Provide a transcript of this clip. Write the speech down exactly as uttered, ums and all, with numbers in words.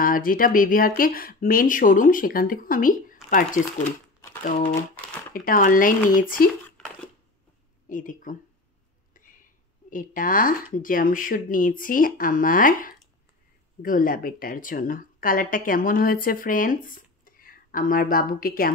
যেটা baby হার্কের main showroom, সেখান থেকেও আমি পারচেস করি। তো এটা অনলাইন নিয়েছি। এই দেখুন, এটা জাম্পস্যুট নিয়েছি আমার গোলা বেটার জন্য। কালারটা কেমন হয়েছে ফ্রেন্ডস? আমার বাবুকে কেমন